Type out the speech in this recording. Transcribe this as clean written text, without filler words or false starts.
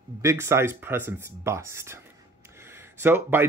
Big size presence bust. So by